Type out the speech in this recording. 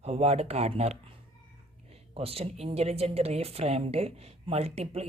Howard Gardner. Question: Intelligent reframed multiple.